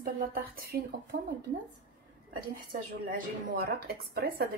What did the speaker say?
La tarte fine aux pommes البنات، غادي نحتاجو العجين المورق اكسبريس هذا.